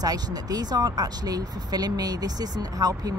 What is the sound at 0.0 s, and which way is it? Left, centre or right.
Speech, right.